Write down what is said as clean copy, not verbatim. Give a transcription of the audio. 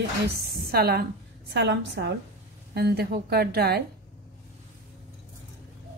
সালাম চাউল, দেখউক্কা ড্রাই।